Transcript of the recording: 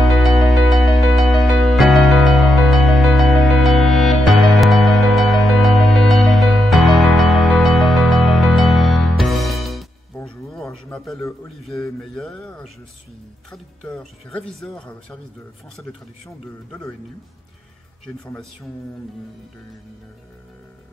Bonjour, je m'appelle Olivier Meyer, je suis traducteur, je suis réviseur au service de français de traduction de l'ONU. J'ai une formation d'une